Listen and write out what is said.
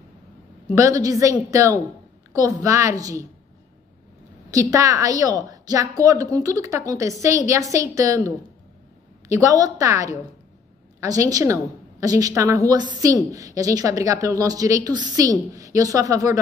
Bando de isentão, covarde, que tá aí, ó, de acordo com tudo que tá acontecendo e aceitando. Igual otário. A gente não. A gente tá na rua sim. E a gente vai brigar pelo nosso direito sim. E eu sou a favor do